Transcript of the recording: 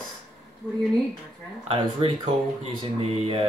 What do you need, my friend? And it was really cool using the